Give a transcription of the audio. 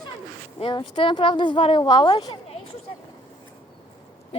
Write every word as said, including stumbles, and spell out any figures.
Nie wiem, czy ty naprawdę zwariowałeś?